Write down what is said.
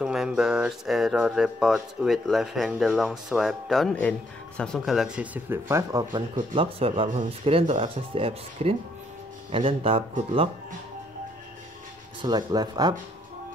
Members error reports with left hand long swipe down in Samsung Galaxy Z Flip 5. Open Good Lock, swipe up home screen to access the app screen, and then tap Good Lock, select left up.